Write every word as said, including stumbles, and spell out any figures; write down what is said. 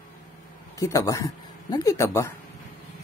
Kita ba? Nakita ba?